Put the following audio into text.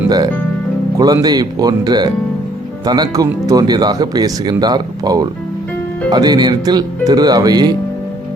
குழந்தையை போன்ற தனக்கும் தோன்றியதாக பேசுகின்றார் பவுல். அதே நேரத்தில் திரு அவையை